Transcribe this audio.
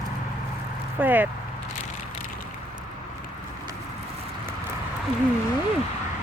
แฝด อื้อหือ